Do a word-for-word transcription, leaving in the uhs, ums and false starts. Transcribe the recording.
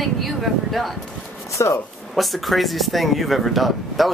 Thing you've ever done? So, what's the craziest thing you've ever done? That was